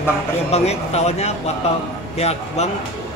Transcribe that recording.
Bank Ya banknya ketawanya apa pihak bank.